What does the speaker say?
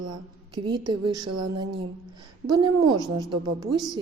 Квіти вишила на нім, бо не можна ж до бабусі.